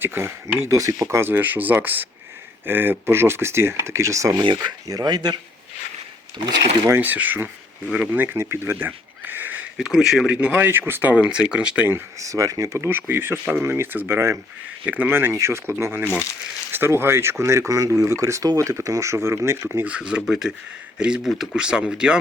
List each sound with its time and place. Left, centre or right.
0.0 s speech: right
0.6 s speech: right
4.4 s speech: right
4.9 s speech: right
6.8 s speech: right; by 8.2 s centre
8.2 s speech: right
9.2 s sniff: right
9.7 s speech: centre
10.2 s speech: centre
10.7 s speech: right
11.1 s speech: centre
12.2 s speech: right
19.8 s speech: centre